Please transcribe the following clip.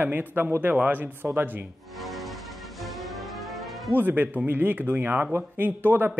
Da modelagem do soldadinho. Use betume líquido em água em toda a